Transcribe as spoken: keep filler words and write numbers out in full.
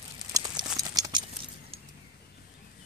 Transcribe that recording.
(no speech)